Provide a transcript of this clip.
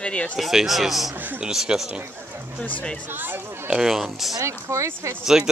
The faces. They're disgusting. Whose faces? Everyone's. I think Corey's face. It's like